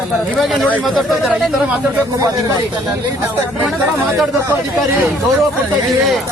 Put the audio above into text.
ಇವಾಗ ನೋಡಿ ಮಾತಾಡ್ತಾ ಇದ್ದಾರೆ. ಈ ತರ ಮಾತಾಡ್ಬೇಕು ಒಬ್ಬ ಅಧಿಕಾರಿ, ಈ ತರ ಮಾತಾಡ್ಬೇಕು ಅಧಿಕಾರಿ. ಗೌರವ ಕೊಡ್ತಾ ಇದ್ದೀವಿ.